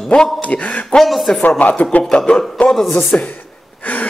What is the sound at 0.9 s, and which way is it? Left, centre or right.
Speech, centre.